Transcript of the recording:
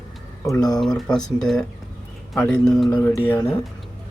ഉള്ള ഓവർപാസിന്റെ അടിയിൽ നിന്നുള്ള വീഡിയോയാണ്.